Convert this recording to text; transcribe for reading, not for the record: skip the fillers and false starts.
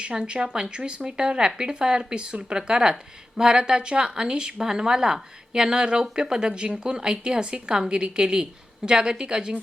पुरुषांच्या 25 metre rapid fire पिस्तूल प्रकारात भारताच्या अनिश भानवाला यानं रौप्य पदक जिंकून ऐतिहासिक कामगिरी केली. जागतिक अजिंक्य.